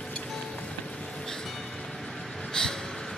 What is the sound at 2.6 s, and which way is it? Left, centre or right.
Gasp, left.